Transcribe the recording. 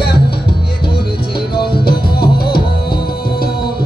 কে করেছে রঙ্গমহল।